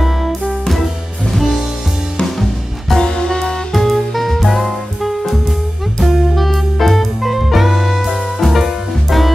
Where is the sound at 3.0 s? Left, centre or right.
Left.